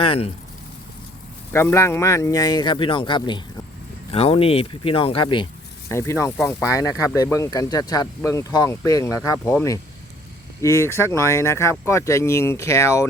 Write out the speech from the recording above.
าน กำลังม่านใหญ่ครับพี่น้องครับนี่ เอานี่พี่น้องครับนี่ ให้พี่น้องป้องปายนะครับ ได้เบิ้งกันชัดๆเบิ้งท้องเป้งแล้วครับ ผมนี่ อีกสักหน่อยนะครับ ก็จะยิงแคว